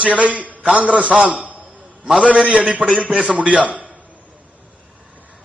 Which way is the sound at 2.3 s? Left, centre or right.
Right.